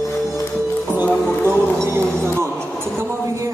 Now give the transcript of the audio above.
Vamos a orar por todos los niños esta noche. To come over here.